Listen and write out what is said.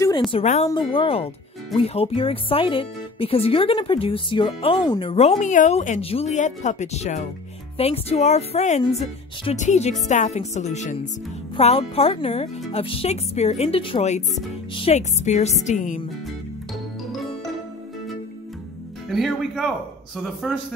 Students around the world, we hope you're excited because you're going to produce your own Romeo and Juliet puppet show. Thanks to our friends, Strategic Staffing Solutions, proud partner of Shakespeare in Detroit's Shakespeare STEAM. And here we go. So the first